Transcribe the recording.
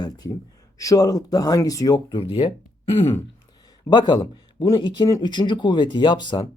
Düzelteyim. Şu aralıkta hangisi yoktur diye. Bakalım. Bunu 2'nin 3. kuvveti yapsan.